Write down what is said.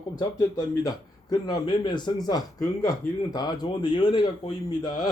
조금 잡혔답니다. 그러나 매매, 성사, 건강 이런 건 다 좋은데 연애가 꼬입니다.